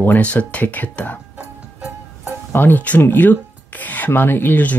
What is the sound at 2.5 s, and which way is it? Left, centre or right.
Speech, left.